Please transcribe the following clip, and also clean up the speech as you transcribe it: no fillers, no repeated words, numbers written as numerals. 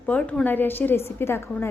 पट होणारी अशी रेसिपी दाखवणार.